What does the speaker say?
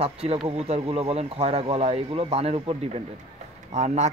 সাপচিলা কবুতরগুলো বলেন, খয়রা গলা, এগুলো বানের উপর ডিপেন্ডেন্ট। আর না।